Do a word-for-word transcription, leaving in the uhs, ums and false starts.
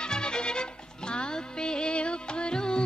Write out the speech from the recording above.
आपे।